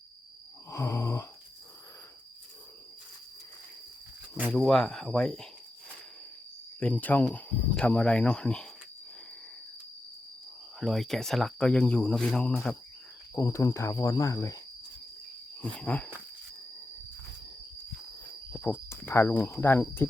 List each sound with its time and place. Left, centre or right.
0.7 s snoring: left
4.5 s speech: centre
6.7 s speech: centre
10.8 s speech: centre
13.3 s cricket: left
15.6 s speech: centre
18.6 s cricket: left
19.5 s speech: left